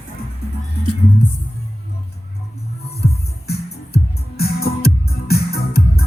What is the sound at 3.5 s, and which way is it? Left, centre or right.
Music, left.